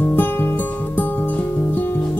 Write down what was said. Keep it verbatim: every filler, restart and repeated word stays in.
(no speech)